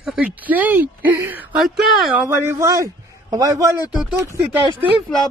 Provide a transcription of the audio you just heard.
OK. Attends, on va aller voir. On va aller voir le toto qui s'est acheté, Flambeau.